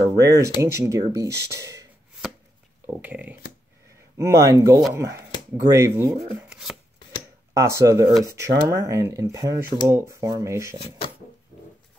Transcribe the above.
Rares, Ancient Gear Beast. Okay. Mind Golem, Grave Lure, Asa the Earth Charmer, and Impenetrable Formation.